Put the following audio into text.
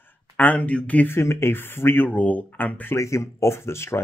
And you give him a free role and play him off the striker.